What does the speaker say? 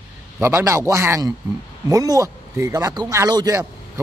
Và bác nào có hàng muốn mua thì các bác cũng alo cho em.